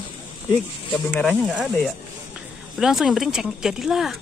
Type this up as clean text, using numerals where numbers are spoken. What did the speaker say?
Ih, cabai merahnya nggak ada ya? Udah langsung, yang penting cengek jadilah.